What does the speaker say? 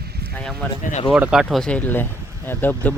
અહીંયા અમારે છે ને રોડ કાંઠો છે એટલે અહીંયા ધબધબા.